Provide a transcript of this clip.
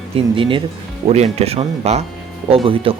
3 দিনের ওরিয়েন্টেশন বা অবহিত।